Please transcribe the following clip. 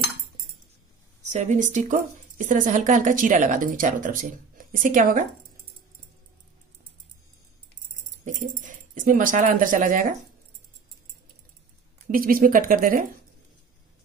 Soybean stick को इस तरह से हल्का हल्का चीरा लगा दूंगी चारों तरफ से। इससे क्या होगा, देखिए इसमें मसाला अंदर चला जाएगा। बीच बीच में कट कर दे रहे हैं।